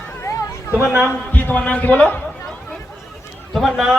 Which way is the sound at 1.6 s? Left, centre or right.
Centre.